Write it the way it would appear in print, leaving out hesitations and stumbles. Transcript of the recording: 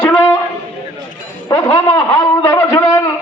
ছিল, প্রথম হাল ধরেছিলেন।